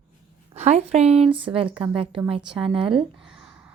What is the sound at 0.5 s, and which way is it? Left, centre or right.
A woman's voice, right.